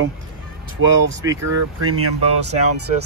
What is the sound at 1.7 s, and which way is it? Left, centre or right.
Speech, right.